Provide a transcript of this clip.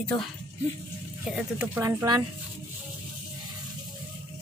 Itu kita tutup pelan-pelan.